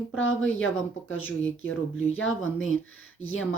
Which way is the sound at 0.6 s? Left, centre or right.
Left.